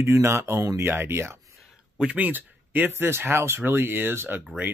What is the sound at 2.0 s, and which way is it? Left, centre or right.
Speech, right.